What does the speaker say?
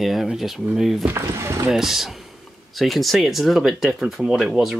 Yeah, we just move this. So you can see it's a little bit different from what it was.